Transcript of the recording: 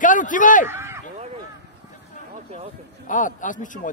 Отивай! Аз мисля, че му е.